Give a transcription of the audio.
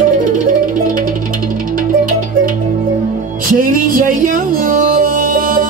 Şehri.